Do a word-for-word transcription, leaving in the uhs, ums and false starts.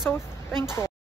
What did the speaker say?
So thankful.